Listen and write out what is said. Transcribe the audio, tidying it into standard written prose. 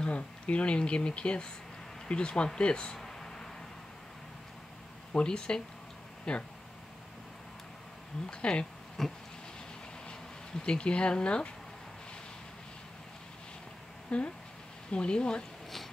Huh? You don't even give me a kiss. You just want this. What do you say? Here. Okay. You think you had enough? Hmm? What do you want?